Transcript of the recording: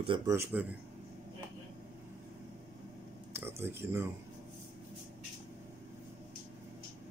With that brush, baby? Mm-mm. I think you know.